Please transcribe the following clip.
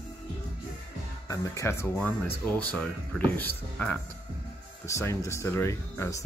And the Ketel One is also produced at the same distillery as